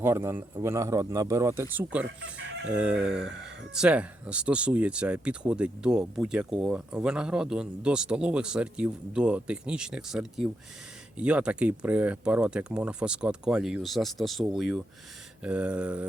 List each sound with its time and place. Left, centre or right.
0.0 s a man's voice: centre
2.4 s chicken: right
2.7 s speech: centre